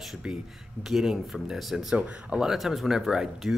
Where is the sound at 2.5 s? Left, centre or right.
Centre.